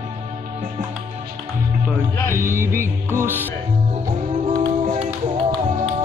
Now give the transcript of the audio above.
Pag-ibig ko.